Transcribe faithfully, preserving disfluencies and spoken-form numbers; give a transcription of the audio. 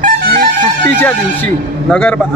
की सुट्टीच्या दिवशी नगर.